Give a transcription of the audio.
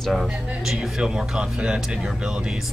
Do you feel more confident in your abilities?